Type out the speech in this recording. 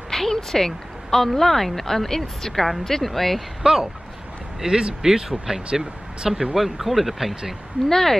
Painting online on Instagram, didn't we? Well, it is a beautiful painting, but some people won't call it a painting. No.